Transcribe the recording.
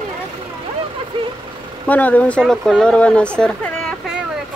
Bueno, de un solo color van a ser. Se vea feo.